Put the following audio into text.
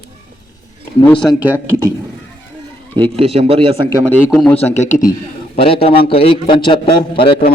मूळ संख्या किती? 1 ते 100 या संख्येमध्ये एकूण मूळ संख्या किती? पर्याय क्रमांक 1 75, पर्याय क्रमांक.